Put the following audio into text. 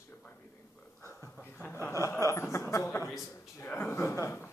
Skip my meeting, but It's only research. Yeah.